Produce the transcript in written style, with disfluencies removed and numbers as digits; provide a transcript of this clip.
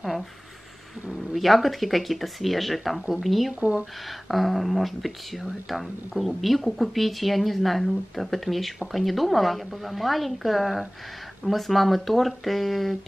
Ягодки какие-то свежие, там клубнику, может быть, там голубику купить, я не знаю, ну вот об этом я еще пока не думала. Я была маленькая, мы с мамой торты